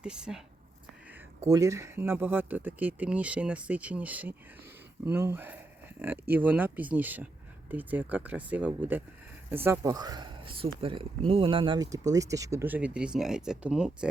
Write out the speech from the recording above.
Колір набагато такий темніший, насиченіший. Ну, і вона пізніше. Дивіться, яка красива буде, запах супер. Ну, вона навіть і по листячку дуже відрізняється. Тому це.